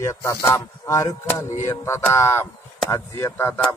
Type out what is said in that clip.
এটা দাম আৰু কালি এটা দাম, আজি এটা দাম।